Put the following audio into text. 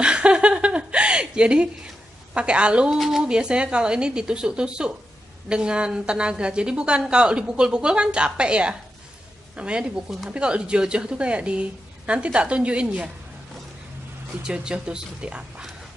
Jadi pakai alu biasanya kalau ini ditusuk-tusuk dengan tenaga. Jadi bukan kalau dipukul-pukul kan capek ya, namanya dipukul. Tapi kalau dijojoh tuh kayak di, nanti tak tunjukin ya, dijojoh tuh seperti apa.